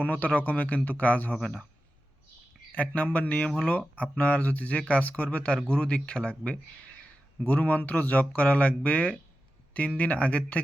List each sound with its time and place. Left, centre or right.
0.0 s speech: left
1.3 s speech: left
2.7 s speech: left